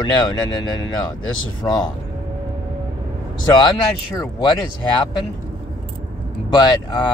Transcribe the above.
No, no, no, no, no, no. This is wrong. So I'm not sure what has happened, but